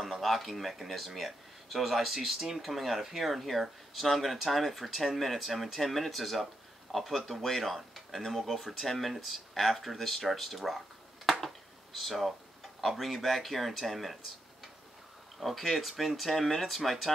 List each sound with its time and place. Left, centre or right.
0.0 s speech: centre
11.2 s a sound: centre
12.8 s speech: centre
15.4 s speech: centre